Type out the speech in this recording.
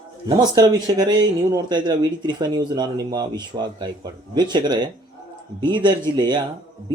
ನಮಸ್ಕಾರ ವೀಕ್ಷಕರೇ, ನೀವು ನೋಡ್ತಾ ಇದ್ದೀರಾ VD 35 news. ನಾನು ನಿಮ್ಮ ವಿಶ್ವ ಗಾಯಕ್ವಾಡ್. ವೀಕ್ಷಕರೇ, ಬೀದರ್ ಜಿಲ್ಲೆಯ.